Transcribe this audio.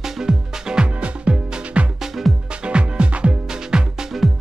(no speech)